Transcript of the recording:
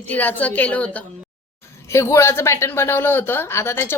तिळाचं केलं होतं, हे गुळाचं पॅटर्न बनवलं होतं. आता त्याच्या.